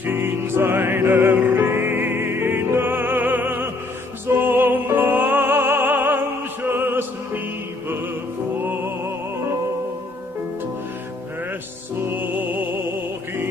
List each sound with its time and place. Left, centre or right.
0.0 s music: right
8.6 s music: right
12.1 s music: right